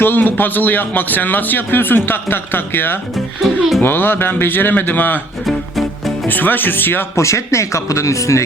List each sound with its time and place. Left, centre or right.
0.0 s speech: left
3.4 s speech: centre
3.8 s speech: left
5.5 s music: centre
6.2 s speech: left
7.2 s speech: left